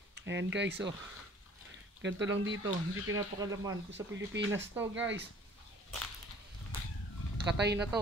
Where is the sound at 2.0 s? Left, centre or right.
Right.